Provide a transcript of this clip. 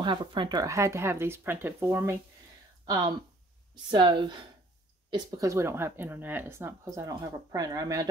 Have a printer. I had to have these printed for me. So it's because we don't have internet. It's not because I don't have a printer. I mean, I